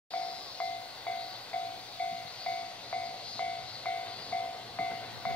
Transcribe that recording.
(no speech)